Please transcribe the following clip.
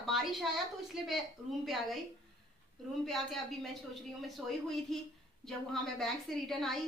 बारिश आया तो इसलिए मैं रूम पे आ गई। रूम पे आके अभी मैं सोच रही हूँ, मैं सोई हुई थी जब वहाँ मैं बैंक से रिटर्न आई।